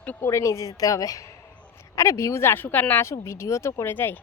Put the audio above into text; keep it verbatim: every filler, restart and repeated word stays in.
একটু করে নিয়ে যেতে হবে। আরে ভিউজ আসুক আর না আসুক, ভিডিও তো করে যাই।